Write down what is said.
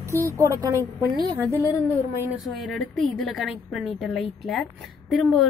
Key கூட connect பண்ணி அதிலிருந்து ஒரு மைனஸ் ஒயர் எடுத்து இதில் கனெக்ட் பண்ணிட்டேன் லைட்டில். திரும்ப ஒரு